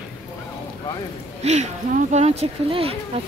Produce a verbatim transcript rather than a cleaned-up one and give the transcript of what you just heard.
Vamos para un Chick-fil-A.